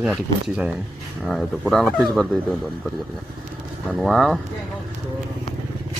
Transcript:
Ya, dikunci sayang. Nah, itu kurang lebih seperti itu untuk interiornya. Manual.